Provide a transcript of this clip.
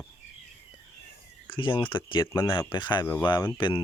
คือยังสะเก็ดมันนะครับคล้ายๆแบบว่ามันเป็น